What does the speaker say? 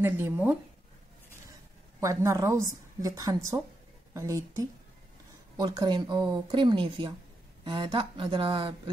الليمون، وعندنا الروز اللي طحنته على يدي، والكريم وكريم نيفيا. هذا.